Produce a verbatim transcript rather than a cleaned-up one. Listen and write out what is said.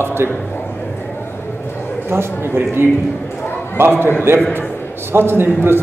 Must have touched me very deeply, must have left such an impression.